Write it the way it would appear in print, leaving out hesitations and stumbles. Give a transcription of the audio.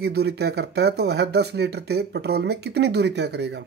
की दूरी तय करता है तो वह 10 लीटर पेट्रोल में कितनी दूरी तय करेगा।